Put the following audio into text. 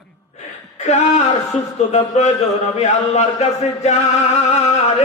কার সুস্থতা প্রয়োজন আমি আল্লাহর কাছে যা।